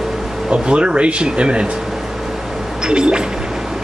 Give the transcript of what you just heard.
Obliteration imminent.